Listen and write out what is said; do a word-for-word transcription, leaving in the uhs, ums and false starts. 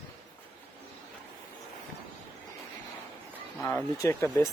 আর নিচে একটা বেস।